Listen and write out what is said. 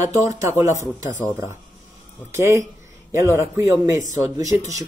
Una torta con la frutta sopra, ok? E allora qui ho messo 250